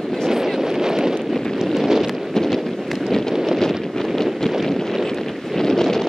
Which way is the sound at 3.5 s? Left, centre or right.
Centre.